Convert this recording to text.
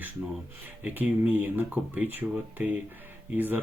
Який вміє накопичувати і